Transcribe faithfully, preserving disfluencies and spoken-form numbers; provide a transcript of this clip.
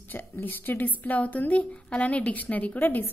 List display అవుతుంది, అలానే dictionary కూడా డిస్ప్లే.